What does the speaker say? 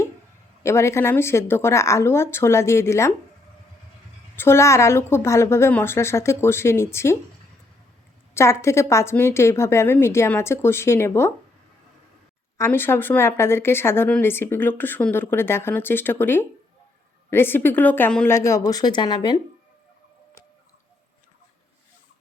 এবার এখানে আমি সেদ্ধ করা আলু আর ছোলা দিয়ে দিলাম। ছোলা আর আলু খুব ভালোভাবে মশলার সাথে কষিয়ে নিচ্ছি। 4 থেকে 5 মিনিট এইভাবে আমি মিডিয়াম আঁচে কষিয়ে নেব। আমি সবসময় আপনাদেরকে সাধারণ রেসিপিগুলো একটু সুন্দর করে দেখানোর চেষ্টা করি। রেসিপিগুলো কেমন লাগে অবশ্যই জানাবেন।